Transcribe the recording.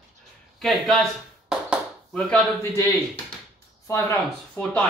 Okay, guys, workout of the day. 5 rounds, 4 times.